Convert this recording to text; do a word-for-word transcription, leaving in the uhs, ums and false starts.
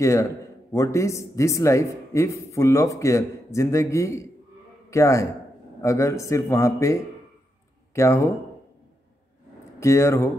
Care. What is this life if full of care? ज़िंदगी क्या है अगर सिर्फ वहाँ पे क्या हो, केयर हो।